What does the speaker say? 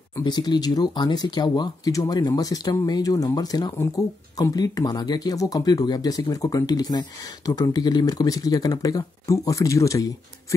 Basically zero आने से क्या हुआ कि जो हमारे नंबर सिस्टम में जो नंबर थे ना उनको कंप्लीट माना गया कि अब वो कंप्लीट हो गया। अब जैसे कि मेरे को 20 लिखना है तो 20 के लिए मेरे को बेसिकली क्या करना पड़ेगा, 2 और फिर 0 चाहिए, फिर।